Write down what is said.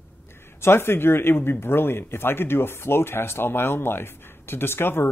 So I figured it would be brilliant if I could do a flow test on my own life to discover